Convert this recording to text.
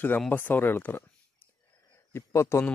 80,000 ಹೇಳ್ತಾರೆ. 21.